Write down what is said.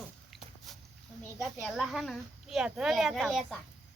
તો મેઘા પહેલા હે ને યાત્રા લેતા. લેતા.